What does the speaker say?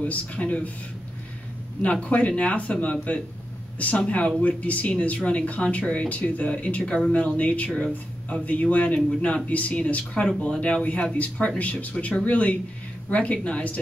Was kind of not quite anathema, but somehow would be seen as running contrary to the intergovernmental nature of the UN and would not be seen as credible. And now we have these partnerships which are really recognized.